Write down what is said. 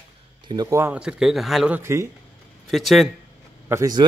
Thì nó có thiết kế là hai lỗ thoát khí phía trên và phía dưới.